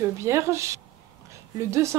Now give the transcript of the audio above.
Bierge, le 200.